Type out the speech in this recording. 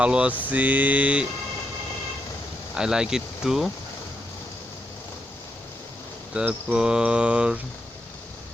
ভালো আছি। I like it too. তারপর।